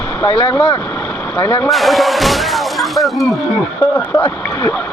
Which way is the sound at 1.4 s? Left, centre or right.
Left.